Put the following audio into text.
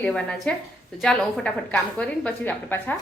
લેવાના છે. તો ચાલો, હું ફટાફટ કામ કરીને પછી આપણે પાછા.